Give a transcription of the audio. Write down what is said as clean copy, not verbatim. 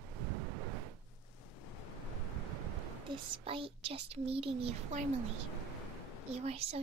Despite just meeting you formally, you are so